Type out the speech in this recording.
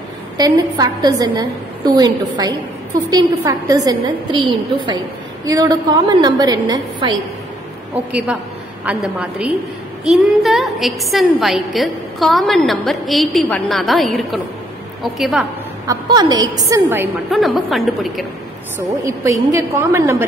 10க்கு factors என்ன? 2 into 5. 15க்கு factors என்ன? 3 into 5. இதோட காமன் நம்பர் என்ன? 5. ஓகேவா? அந்த மாதிரி இந்த எக்ஸ் அண்ட் ஒய்க்கு காமன் நம்பர் 81 தான் இருக்கணும். ஓகேவா? அப்போ அந்த X and Y மட்டும் நம்ம கண்டுபிடிக்கணும். ஸோ இப்போ இங்க காமன் நம்பர்